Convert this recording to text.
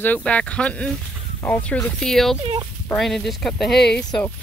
Was out back hunting all through the field. Brian had just cut the hay, so.